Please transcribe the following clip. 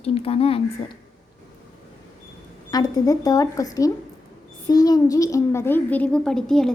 கொஸ்டினுக்கான answer. அடுத்தது third question, CNG என்பதை விரிவுபடுத்தி எழுதுக.